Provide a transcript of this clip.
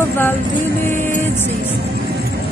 Val Village.